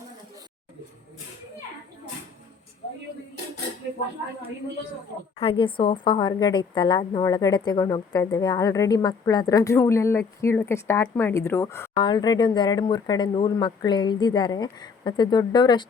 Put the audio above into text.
ಹಾಗೆ ಸೋಫಾ ಹೊರಗಡೆ ಇತ್ತಲ್ಲ, ಅದನ್ನ ಒಳಗಡೆ ತಗೊಂಡು ಹೋಗ್ತಾ ಇದ್ದೇವೆ. ಆಲ್ರೆಡಿ ಮಕ್ಕಳು ಅದರ ನೂಲೆಲ್ಲ ಕೀಳೋಕೆ ಸ್ಟಾರ್ಟ್ ಮಾಡಿದರು. ಆಲ್ರೆಡಿ ಒಂದು 2-3 ಕಡೆ ನೂಲು ಮಕ್ಕಳು ಎಳ್ದಿದ್ದಾರೆ. ಮತ್ತು ದೊಡ್ಡವರಷ್ಟೇ.